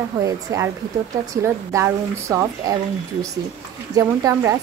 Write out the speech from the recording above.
হয়েছে, আর ভিতরটা ছিল দারুণ সফট এবং জুসি, যেমনটা আমরা।